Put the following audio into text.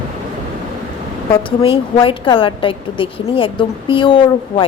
প্রথমেই হোয়াইট কালারটা একটু দেখে নিই, একদম পিওর হোয়াইট।